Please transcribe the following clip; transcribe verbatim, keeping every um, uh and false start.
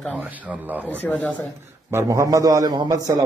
माशाअल्लाह। इसी वजह से। बर मोहम्मद वाले मोहम्मद।